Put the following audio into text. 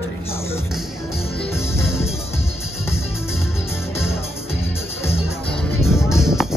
Peace.